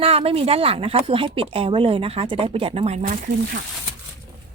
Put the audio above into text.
หน้าไม่มีด้านหลังนะคะ คือให้ปิดแอร์ไว้เลยนะคะ จะได้ประหยัดน้ำมันมากขึ้นค่ะ